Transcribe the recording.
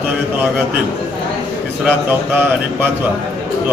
वेतन आयोगातील तिसरा, चौथा आणि पाचवा जो.